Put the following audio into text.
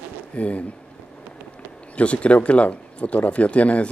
Yo sí creo que la fotografía tiene